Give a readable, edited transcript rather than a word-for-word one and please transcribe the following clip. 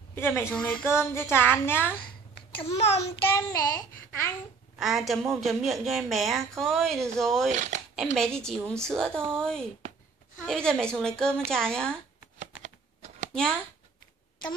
Bây giờ mẹ xuống lấy cơm cho Trà ăn nhá. Chấm mồm cho mẹ ăn. À, chấm mồm chấm miệng cho em bé. Thôi, được rồi. Em bé thì chỉ uống sữa thôi. Thế bây giờ mẹ xuống lấy cơm cho Trà nhá. Nhá. Chấm.